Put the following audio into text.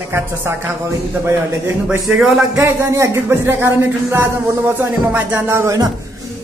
काँचो साग खाएको अघि तपाईँहरूले देख्नु भइसक्यो होला गाइज। अनि यहाँ गीत बजिरहेको कारणले ठुलो आवाजमा बोल्नुपर्छ। अनि म माथि जान लागेको होइन।